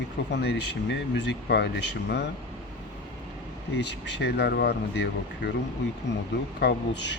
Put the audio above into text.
Mikrofon erişimi, müzik paylaşımı, değişik bir şeyler var mı diye bakıyorum. Uyku modu, kablosuz.